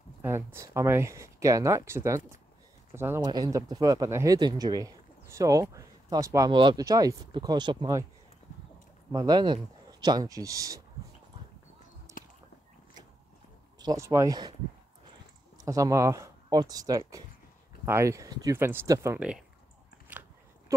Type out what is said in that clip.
And I may get an accident because I don't want to end up developing a head injury. So that's why I'm allowed to drive, because of my learning challenges. So that's why, as I'm a autistic, I do things differently.